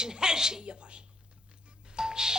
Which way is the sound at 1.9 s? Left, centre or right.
Right.